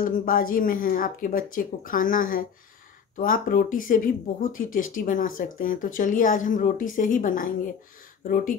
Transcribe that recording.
जल्दबाजी में हैं, आपके बच्चे को खाना है, तो आप रोटी से भी बहुत ही टेस्टी बना सकते हैं। तो चलिए आज हम रोटी से ही बनाएंगे। रोटी।